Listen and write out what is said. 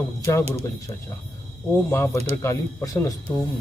जहाँ गुरु का दीक्षा। ओम महाभद्रकाली प्रसन्नस्तु।